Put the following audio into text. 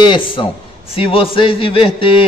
Esqueçam, se vocês inverterem.